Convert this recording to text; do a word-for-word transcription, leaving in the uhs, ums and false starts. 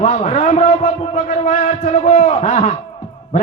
वा, वा। रामराव बापू बगर वायार चलगो। हा, हा।